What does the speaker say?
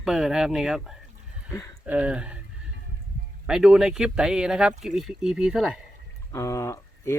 เปอร์นะครับนี่ครับ เออ ไปดูในคลิปไตเอนะครับคลิป EP เท่าไหร่ เอ